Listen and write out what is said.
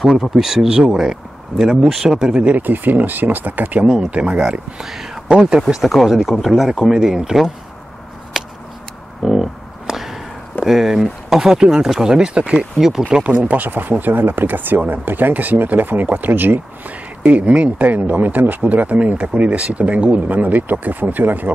Fuori proprio il sensore della bussola per vedere che i fili non siano staccati a monte magari. Oltre a questa cosa di controllare come dentro, ho fatto un'altra cosa, visto che io purtroppo non posso far funzionare l'applicazione, perché anche se il mio telefono è in 4G e mentendo spudoratamente, quelli del sito Banggood mi hanno detto che funziona anche col